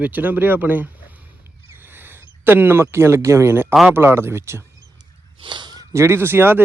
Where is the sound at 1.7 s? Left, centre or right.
Right.